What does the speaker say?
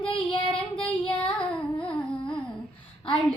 Rangayya Rangayya.